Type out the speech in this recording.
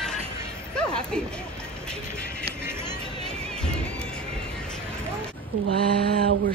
So happy. Wow, we're